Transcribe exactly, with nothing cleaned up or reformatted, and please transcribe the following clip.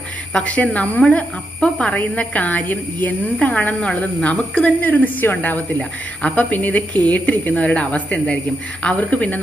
പക്ഷെ നമ്മൾ അപ്പോൾ പറയുന്ന കാര്യം എന്താണെന്നുള്ളത് നമുക്ക് തന്നെ ഒരു നിശ്ചയം ഉണ്ടാവത്തില്ല. അപ്പം പിന്നെ ഇത് കേട്ടിരിക്കുന്നവരുടെ അവസ്ഥ എന്തായിരിക്കും? അവർക്ക് പിന്നെ.